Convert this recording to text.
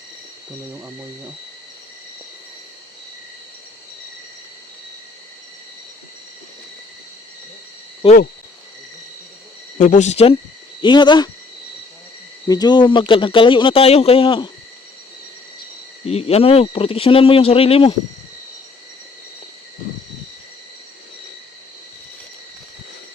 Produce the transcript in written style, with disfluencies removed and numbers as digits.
Ito na yung amoy niya, oh. Oh! May boses dyan? Ingat ah! Medyo nagkalayo na tayo kaya ano, proteksyonan mo yung sarili mo.